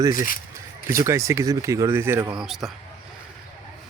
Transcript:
দিয়েছে, কিছু খাইছে, কিছু বিক্রি করে দিয়েছে, এরকম অবস্থা।